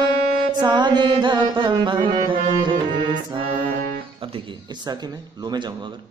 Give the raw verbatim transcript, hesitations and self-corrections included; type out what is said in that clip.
सा नि ध प म ग रे सा। अब देखिए इस सा के मैं लो में जाऊंगा अगर।